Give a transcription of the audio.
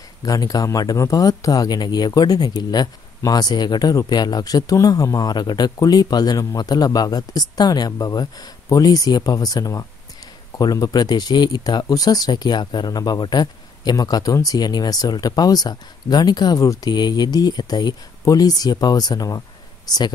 ගණිකා මඩම පවත්වාගෙන ගිය ගොඩනැගිල්ල මාසයකට රුපියල් ලක්ෂ 3.5කට කුලී පදනම මත ලබාගත් ස්ථානයක් බව පොලිසිය පවසනවා. කොළඹ ප්‍රදේශයේ ඉතා උසස් රැකියා කරන බවට එම කතුන් සිය නිවෙස්වලට පවසා ගණිකා වෘත්තියේ යෙදී ඇතැයි පොලිසිය පවසනවා. සැක.